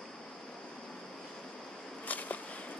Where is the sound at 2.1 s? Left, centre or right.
Left.